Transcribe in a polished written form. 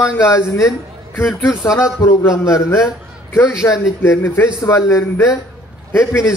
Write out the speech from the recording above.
Gazi'nin kültür sanat programlarını, köy şenliklerini, festivallerinde hepiniz.